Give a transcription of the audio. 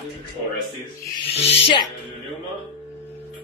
Orestes. Shit. Numa.